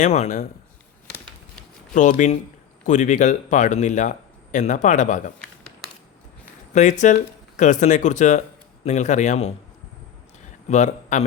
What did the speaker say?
മാണ് റോബിൻ കുരുവികൾ പാടുന്നില്ല എന്ന പാഠഭാഗം. റേച്ചൽ കേഴ്സണെക്കുറിച്ച് നിങ്ങൾക്കറിയാമോ? ഇവർ